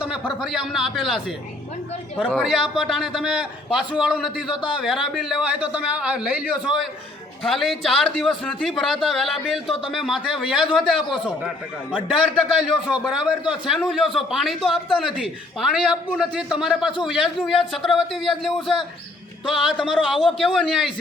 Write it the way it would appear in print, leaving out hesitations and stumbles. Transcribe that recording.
તમે ફરફરિયા અમને આપેલા છે. ફરફરિયા આપવા ટાણે તમે પાછું વાળું નથી જોતા. વેરા બિલ લેવા હોય તો તમે આ લઈ લ્યો છો. ખાલી 4 દિવસ નથી ભરાતા વેલા બિલ તો તમે માથે વ્યાજ હોતે આપો છો, 18% લ્યો છો, બરાબર? તો શેનું લ્યો છો? પાણી તો આપતા નથી, પાણી આપવું નથી, તમારે પાછું વ્યાજનું વ્યાજ, ચક્રવર્તી વ્યાજ લેવું છે. તો આ તમારો આવો કેવો ન્યાય છે?